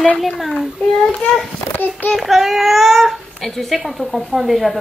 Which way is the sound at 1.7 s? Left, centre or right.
Left.